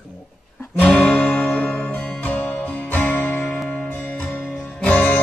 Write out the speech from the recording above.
も。